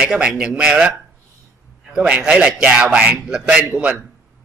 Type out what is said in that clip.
Các bạn nhận mail đó, các bạn thấy là chào bạn là tên của mình.